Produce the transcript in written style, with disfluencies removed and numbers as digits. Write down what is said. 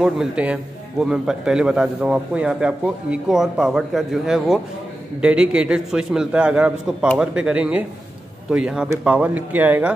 Mode मिलते हैं वो मैं पहले बता देता हूँ आपको। यहाँ पे आपको इको और पावर का जो है वो डेडिकेटेड स्विच मिलता है। अगर आप इसको पावर पे करेंगे तो यहाँ पे पावर लिख के आएगा।